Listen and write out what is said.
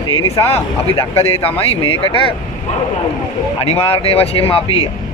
ඒ නිසා අපි දැක්ක දේ තමයි මේකට අනිවාර්ය වශයෙන්ම අපි.